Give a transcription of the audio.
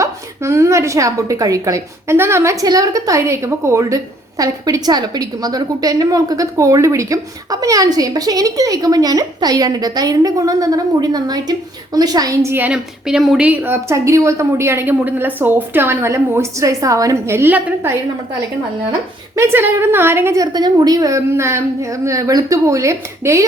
നന്നായിട്ട് ഷാമ്പു ഇട്ട് കഴുകിക്കളയും. എന്താണെന്ന് പറഞ്ഞാൽ ചിലവർക്ക് തൈര് തേക്കുമ്പോൾ കോൾഡ് തലയ്ക്ക് പിടിച്ചാലോ പിടിക്കും. അതുകൊണ്ട് കുട്ടി എന്റെ മോൾക്കൊക്കെ കോൾഡ് പിടിക്കും. അപ്പോൾ ഞാൻ ചെയ്യും. പക്ഷേ എനിക്ക് തേക്കുമ്പോൾ ഞാൻ തൈരാണ് ഇടുക. തൈരിന്റെ ഗുണം എന്താ പറഞ്ഞാൽ മുടി നന്നായിട്ട് ഒന്ന് ഷൈൻ ചെയ്യാനും, പിന്നെ മുടി ചകിരി പോലത്തെ മുടിയാണെങ്കിൽ മുടി നല്ല സോഫ്റ്റ് ആവാനും നല്ല മോയ്സ്ചറൈസ് ആവാനും എല്ലാത്തിനും തൈര് നമ്മുടെ തലയ്ക്ക് നല്ലതാണ്. പിന്നെ ചിലവർ നാരങ്ങ ചേർത്ത് കഴിഞ്ഞാൽ മുടി വെളുത്തു പോലെ ഡെയിലി.